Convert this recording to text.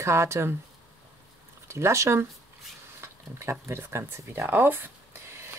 Karte auf die Lasche. Dann klappen wir das Ganze wieder auf.